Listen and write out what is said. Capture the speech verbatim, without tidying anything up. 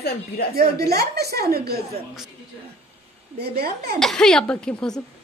Dövdüler mi seni kızım? Bebeğim benim. Yap bakayım kuzum.